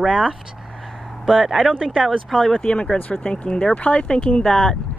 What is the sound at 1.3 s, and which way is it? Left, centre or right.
Speech, centre.